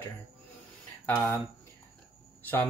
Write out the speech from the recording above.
So I'm